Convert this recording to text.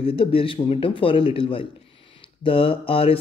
With the bearish momentum for a little while. The